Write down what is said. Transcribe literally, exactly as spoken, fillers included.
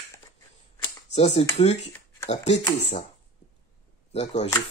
Ça, c'est le truc à péter, ça. D'accord, j'ai